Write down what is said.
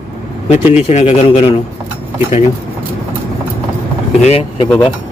May tendency na gaganon-ganon, no? Kita nyo? Ayan, sa baba.